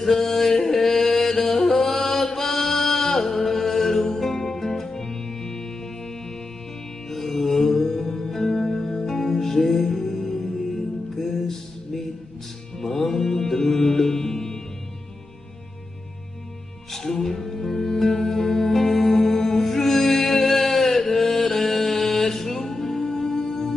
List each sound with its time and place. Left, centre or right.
0.0 s music: centre
0.7 s chant: centre
3.4 s music: centre
16.9 s music: centre